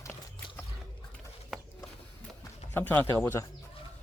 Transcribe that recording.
삼촌한테 가보자.